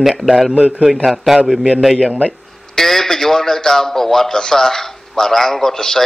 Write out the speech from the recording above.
អ្នកដែលមើលឃើញថាតើវាមានន័យយ៉ាងម៉េច? គេបញ្យល់នៅតាមប្រវត្តិសាស្ត្របារាំងក៏សរសេរ។